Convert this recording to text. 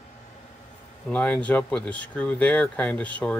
Lines up with a screw there, kind of sort